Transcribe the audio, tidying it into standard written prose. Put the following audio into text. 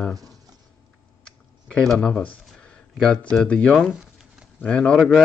Keylor Navas. We got De Jong and autograph.